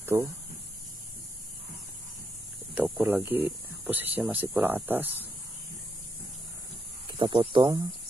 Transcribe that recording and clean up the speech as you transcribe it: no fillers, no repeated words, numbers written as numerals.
Tuh, kita ukur lagi, posisinya masih kurang atas. Kita potong.